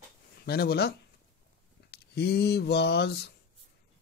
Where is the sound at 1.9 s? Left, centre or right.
Left.